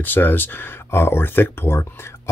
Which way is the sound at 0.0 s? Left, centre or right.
Left.